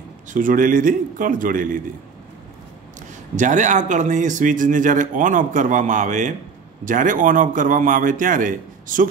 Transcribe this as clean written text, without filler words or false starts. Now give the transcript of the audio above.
શું જોડેલી હતી? કળ જોડેલી હતી. જ્યારે આ કળની સ્વિચને જ્યારે ઓન ઓફ કરવામાં આવે, જ્યારે ઓન ઓફ કરવામાં આવે ત્યારે શું?